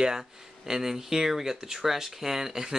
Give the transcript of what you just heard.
Yeah, and then here we got the trash can, and